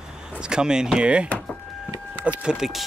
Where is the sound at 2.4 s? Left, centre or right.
Centre.